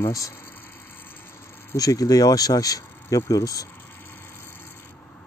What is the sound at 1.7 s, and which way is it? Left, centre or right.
Speech, left.